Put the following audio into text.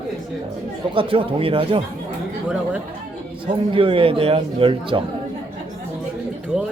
똑같죠? 동일하죠? 뭐라고요? 선교에 대한 열정. 더.